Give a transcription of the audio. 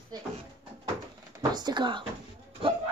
Mr. Girl.